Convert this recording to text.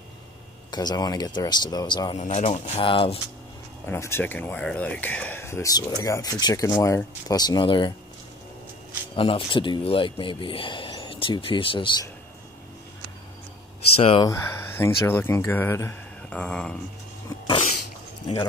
because I want to get the rest of those on, and I don't have enough chicken wire. Like, this is what I got for chicken wire, plus another enough to do like maybe two pieces. So things are looking good. I got